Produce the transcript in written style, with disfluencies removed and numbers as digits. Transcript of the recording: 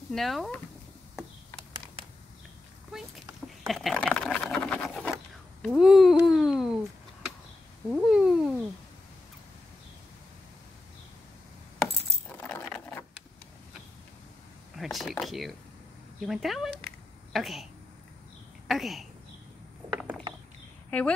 No? Boink. Ooh. Ooh. Aren't you cute? You want that one? Okay. Okay. Hey, what?